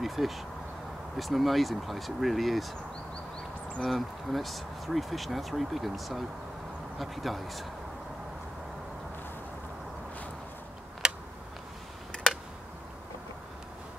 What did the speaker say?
Fish. It's an amazing place, it really is. And that's three fish now, three big ones, so happy days.